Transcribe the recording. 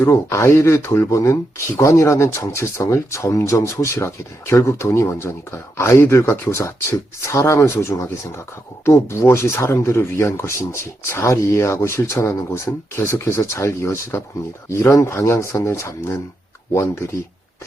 아이를 돌보는 기관이라는 정체성을 점점 소실하게 돼요. 결국 돈이 먼저니까요. 아이들과 교사, 즉 사람을 소중하게 생각하고 또 무엇이 사람들을 위한 것인지 잘 이해하고 실천하는 곳은 계속해서 잘 이어지다 봅니다. 이런 방향성을 잡는 원들이